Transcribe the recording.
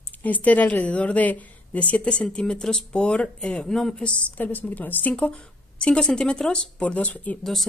Este era alrededor de 7 centímetros por, no, es tal vez un poquito más, 5 centímetros por 2.